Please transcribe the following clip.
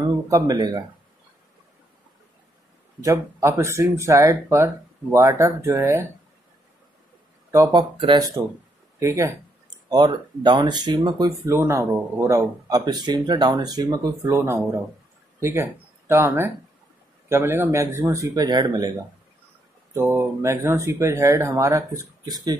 वो कब मिलेगा? जब अपस्ट्रीम साइड पर वाटर जो है top of crest हो, ठीक है, और डाउन स्ट्रीम में कोई फ्लो ना हो रहा हो, अप स्ट्रीम से डाउन स्ट्रीम में कोई फ्लो ना हो रहा हो, ठीक है, तब हमें क्या मिलेगा? Maximum seepage head मिलेगा। तो maximum seepage head हमारा किसके